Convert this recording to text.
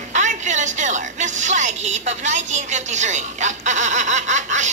I'm Phyllis Diller, Miss Slag Heap of 1953.